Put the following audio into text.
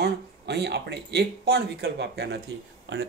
પણ અહીં આપણે એક પણ વિકલ્પ આપ્યા નથી અને.